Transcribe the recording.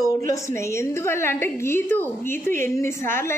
ఓట్లు వస్తున్నాయి. ఎందువల్ల అంటే గీతు ఎన్నిసార్లు.